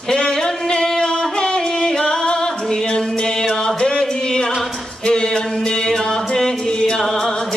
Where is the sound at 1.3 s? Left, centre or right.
Centre.